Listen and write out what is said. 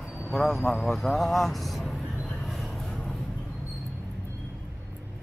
پر از مغازه است.